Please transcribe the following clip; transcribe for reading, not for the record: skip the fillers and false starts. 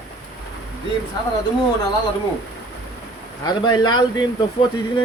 ডিম সাদাটা দুমু না লাল দুমু? আর ভাই, লাল ডিম তো প্রতিদিন।